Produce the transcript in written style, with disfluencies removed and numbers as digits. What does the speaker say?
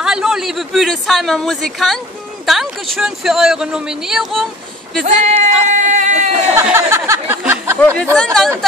Hallo liebe Büdesheimer Musikanten, Dankeschön für eure Nominierung. Wir sind an